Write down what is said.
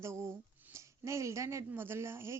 ಇನ್ನು ಹಿಲ್ಡಾ ನೆಡ್ ಮೊದಲ ಹೇಗೆ.